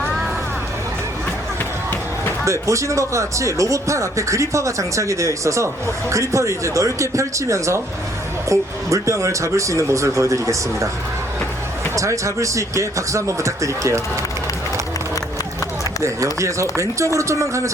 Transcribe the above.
네, 보시는 것과 같이 로봇 팔 앞에 gripper가 장착이 되어 있어서 gripper를 이제 넓게 펼치면서 물병을 잡을 수 있는 모습을 보여드리겠습니다. 잘 잡을 수 있게 박수 한번 부탁드릴게요. 네, 여기에서 왼쪽으로 좀만 가면.